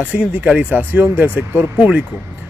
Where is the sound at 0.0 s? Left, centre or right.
Right.